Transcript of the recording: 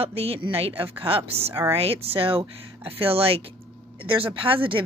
The Knight of Cups, all right? So I feel like there's a positive.